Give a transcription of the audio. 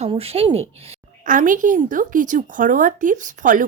সমস্যাই নেই। আমি কিন্তু কিছু ঘরোয়া টিপস ফলো।